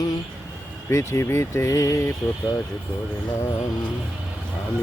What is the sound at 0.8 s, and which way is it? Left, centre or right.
Speech, left.